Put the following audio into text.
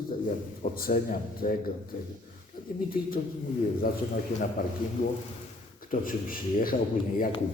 Ja oceniam tego. Taki meeting to mówię, zaczyna się na parkingu, kto czym przyjechał, później jak.